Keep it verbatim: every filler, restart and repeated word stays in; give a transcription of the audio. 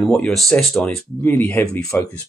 And what you're assessed on is really heavily focused.